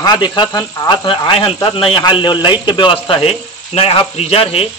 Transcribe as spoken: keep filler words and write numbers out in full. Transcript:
यहाँ देखा थन आत आए हन तब न यहाँ लाइट के व्यवस्था है, न यहाँ फ्रीजर है।